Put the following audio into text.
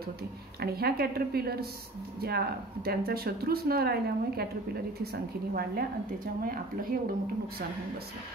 होते. आणि ह्या कॅटरपिलर्स ज्या त्यांचा शत्रूच न राहिल्यामुळे कॅटरपिलर इथे संख्येने वाढल्या आणि त्याच्यामुळे आपलं हे एवढं मोठं नुकसान होऊन बसलं.